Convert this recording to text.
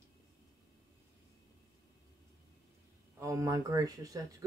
Oh my gracious, that's good.